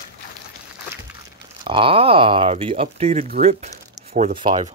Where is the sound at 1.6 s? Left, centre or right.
Centre.